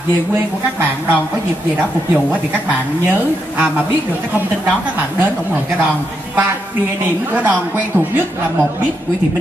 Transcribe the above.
Về quê của các bạn, đoàn có dịp về đó phục vụ thì các bạn nhớ mà biết được cái thông tin đó, các bạn đến ủng hộ cho đoàn. Và địa điểm của đoàn quen thuộc nhất là 1 biết Nguyễn Thị Minh.